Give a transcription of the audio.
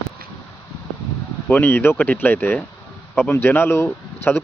పోనీ ఇదొకటి ఇట్లయితే పాపం జనాలు చదువు.